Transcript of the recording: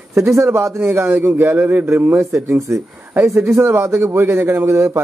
Settings എന്ന ഭാഗത്ത് നിങ്ങൾക്ക് കാണാൻ gallery, trim, settings. ഈ സെറ്റിംഗ്സ് എന്ന ഭാഗത്തേക്ക് പോയി കഴിഞ്ഞാൽ നമുക്ക്.